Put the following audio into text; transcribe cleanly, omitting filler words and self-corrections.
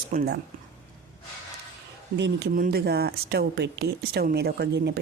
చేసుకుందాం. దీనికి ముందుగా స్టవ్ పెట్టి స్టవ్ మీద ఒక గిన్నె.